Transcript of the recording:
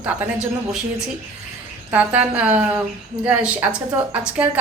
তাতানের জন্য বসিয়েছি। তাতান আজকে আর।